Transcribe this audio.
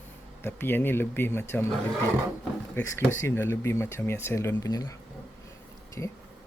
Tapi yang ni lebih macam lebih eksklusif dan lebih macam yang salon punya lah. Okay.